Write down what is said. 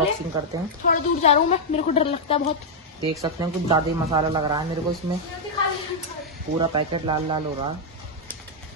Unboxing करते हैं। थोड़ा दूर जा रहा हूँ मैं, मेरे को डर लगता है बहुत। देख सकते हैं कुछ ज़्यादा ही मसाला लग रहा है मेरे को इसमें, पूरा पैकेट लाल लाल हो रहा है।